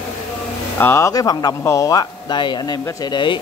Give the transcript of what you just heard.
Ở cái phần đồng hồ á, đây anh em có sẽ để ý.